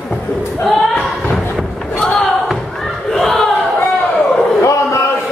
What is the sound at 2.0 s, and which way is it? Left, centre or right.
Battle cry, centre.